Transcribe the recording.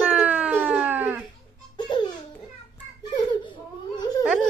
Nah.